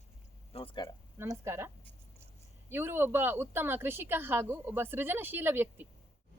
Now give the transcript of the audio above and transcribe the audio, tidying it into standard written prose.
ನಮಸ್ಕಾರ. ನಮಸ್ಕಾರ. ಇವರು ಒಬ್ಬ ಉತ್ತಮ ಕೃಷಿಕ ಹಾಗೂ ಒಬ್ಬ ಸೃಜನಶೀಲ ವ್ಯಕ್ತಿ.